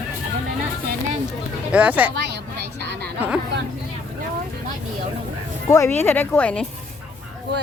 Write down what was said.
เอาเลยนะแสนหนึ่ง เออแส เอาไว้เอาผู้ใดสาน่ะลองก่อนน้อยเดียวหนึง กล้วยวีเธอได้กล้วยนี่ กล้วย